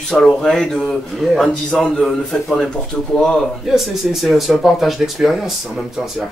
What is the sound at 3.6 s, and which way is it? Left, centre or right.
Speech, centre.